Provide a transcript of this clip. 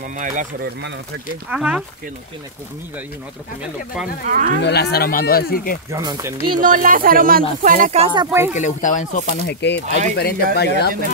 Mamá de Lázaro, hermano, no sé qué. Ajá. Que no tiene comida, dijo nosotros comiendo pan. Y no Lázaro mandó a decir que. Yo no entendí. Y no Lázaro mandó, fue a la casa, pues. Que le gustaba en sopa, no sé qué. Hay diferentes variedades.